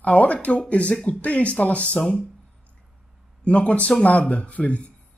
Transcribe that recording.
A hora que eu executei a instalação, não aconteceu nada. Falei,